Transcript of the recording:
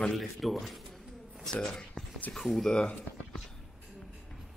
The left door to cool the.